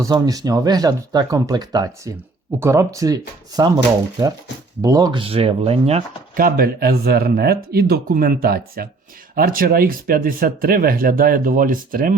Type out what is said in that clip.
Зовнішнього вигляду та комплектації. У коробці сам роутер, блок живлення, кабель Ethernet і документація. Archer AX53 виглядає доволі стримано.